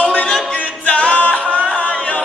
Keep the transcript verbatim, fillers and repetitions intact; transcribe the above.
Only the good die.